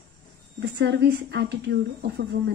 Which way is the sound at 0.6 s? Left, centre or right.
Right.